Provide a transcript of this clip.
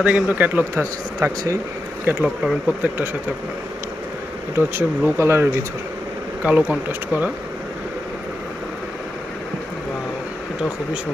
সাথে কিন্তু ক্যাটলগ থাকছেই, ক্যাটলগ পাবেন প্রত্যেকটার সাথে আপনারা। এটা হচ্ছে ব্লু কালারের ভিতর কালো কন্ট্রাস্ট করা। ওয়াও, এটাও খুবই সুন্দর।